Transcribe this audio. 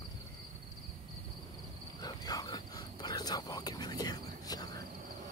But they're still both communicating with each other.